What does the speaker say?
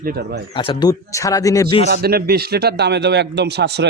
Litre ভাই। আচ্ছা, দুধ সারাদিনে 20? সারাদিনে 20 লিটার, দামে দেবো একদম সাশ্রয়।